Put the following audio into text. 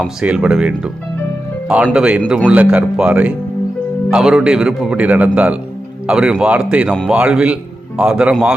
நாம் செயல்பட வேண்டும். ஆண்டவர் என்றுமுள்ள கற்பாறை. அவருடைய விருப்பப்படி நடந்தால் அவரின் வார்த்தை நம் வாழ்வில் ஆதாரமாக.